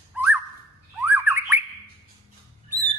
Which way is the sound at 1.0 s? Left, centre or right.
Centre.